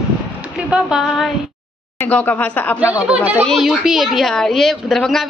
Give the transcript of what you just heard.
Bye bye. गाँव का भाषा अपना गाँव का भाषा, ये यूपी, ये बिहार, ये दरभंगा।